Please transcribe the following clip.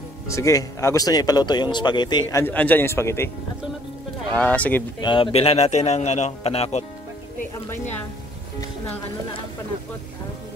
Sige, gusto niya ipaluto yung spaghetti. Andyan yung spaghetti. Ato na to pala. Sige, bilhan natin ng ano, panakot. Kay amba niya ng ano na ang panakot.